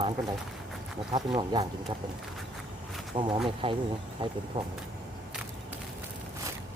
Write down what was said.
านปานใด มาพาพี่น้องย่างกินครับเป็น ปลาหมอแม่ไข่ด้วยนะไข่เต็มท้องเลย